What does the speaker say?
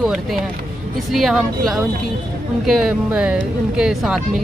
औरतें हैं, इसलिए हम उनके साथ मिल।